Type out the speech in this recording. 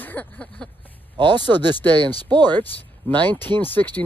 Also this day in sports, 1969.